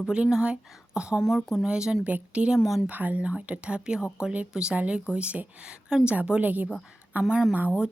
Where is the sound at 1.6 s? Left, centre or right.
Centre.